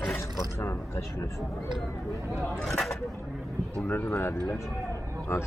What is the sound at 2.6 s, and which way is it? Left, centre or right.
Speech, centre.